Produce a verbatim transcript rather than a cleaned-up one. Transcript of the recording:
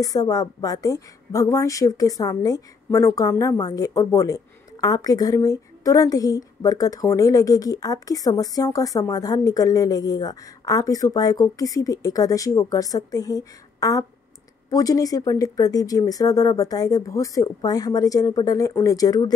सब आप बातें भगवान शिव के सामने मनोकामना मांगे और बोलें, आपके घर में तुरंत ही बरकत होने लगेगी, आपकी समस्याओं का समाधान निकलने लगेगा। आप इस उपाय को किसी भी एकादशी को कर सकते हैं। आप पूजने से पंडित प्रदीप जी मिश्रा द्वारा बताए गए बहुत से उपाय हमारे चैनल पर डले, उन्हें जरूर।